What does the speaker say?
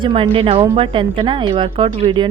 Monday November 10th ఈ work out వీడియోని.